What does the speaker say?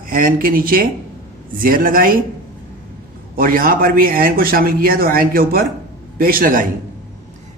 ऐन के नीचे ज़ेर लगाई और यहाँ पर भी ऐन को शामिल किया तो ऐन के ऊपर पेश लगाई।